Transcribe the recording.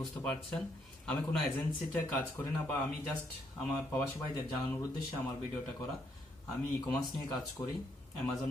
বুঝতে পারছেন, আমি কোনো এজেন্সিতে কাজ করি না, বা আমি জাস্ট আমার প্রবাসী ভাইদের জানানোর উদ্দেশ্যে আমার ভিডিওটা করা। আমি ই-কমার্স নিয়ে কাজ করি, অ্যামাজন।